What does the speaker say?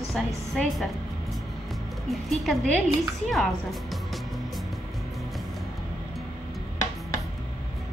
Essa receita e fica deliciosa.